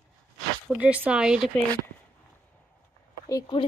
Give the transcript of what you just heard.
उधर साइड पे एक।